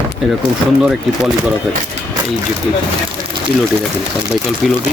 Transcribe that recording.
এরকম সুন্দর একটি পলি করা থাকে। এই যে পিলোটি দেখেন, সার্ভাইকাল পিলোটি।